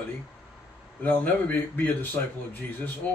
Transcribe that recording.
That I'll never be a disciple of Jesus.